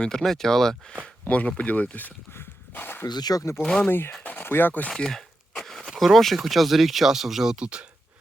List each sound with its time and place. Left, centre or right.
0.0 s speech: centre
1.3 s speech: left
2.3 s dog: left
3.3 s speech: left
3.8 s speech: left
4.2 s a sound: left
4.4 s speech: left
4.9 s a sound: centre
6.3 s speech: centre